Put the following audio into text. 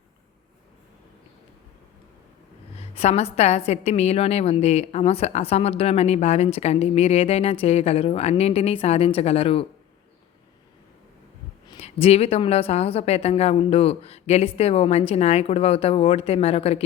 సమస్త శక్తి మీలోనే ఉంది. అసమర్థులమని భావించకండి. మీరు ఏదైనా చేయగలరు. అన్నింటినీ సాధించగలరు. జీవితంలో సాహసోపేతంగా ఉండు. గెలిస్తే ఓ మంచి నాయకుడివవుతావు. ఓడితే మరొకరికి.